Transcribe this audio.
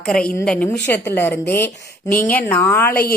இந்த நிமிஷத்துல இருந்தே நீங்க நாளைய